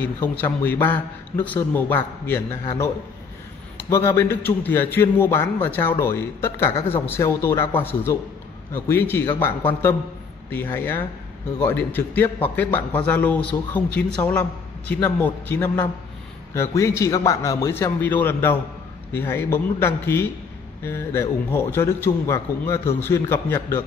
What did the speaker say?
2013, nước sơn màu bạc, biển Hà Nội. Vâng, bên Đức Trung thì chuyên mua bán và trao đổi tất cả các cái dòng xe ô tô đã qua sử dụng. Quý anh chị các bạn quan tâm thì hãy gọi điện trực tiếp hoặc kết bạn qua Zalo số 0965 951 955. Quý anh chị các bạn mới xem video lần đầu thì hãy bấm nút đăng ký để ủng hộ cho Đức Trung và cũng thường xuyên cập nhật được.